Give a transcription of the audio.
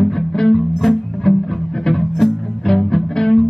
(no speech)